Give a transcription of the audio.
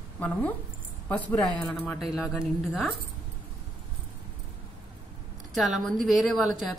మనము పసుపు రాయాలన్నమాట ఇలాగ నిండుగా. చాలామంది వేరే వాళ్ళ చేత